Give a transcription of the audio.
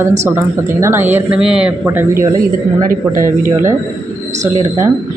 சொல்கிறேன்னு பார்த்தீங்கன்னா, நான் ஏற்கனவே போட்ட வீடியோவில், இதுக்கு முன்னாடி போட்ட வீடியோவில் சொல்லியிருக்கேன்.